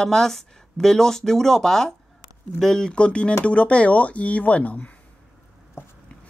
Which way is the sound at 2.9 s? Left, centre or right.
Left.